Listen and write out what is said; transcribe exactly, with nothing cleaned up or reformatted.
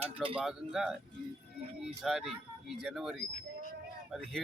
దాంట్లో భాగంగా ఈ ఈ- ఈసారి ఈ జనవరి పదిహేడు.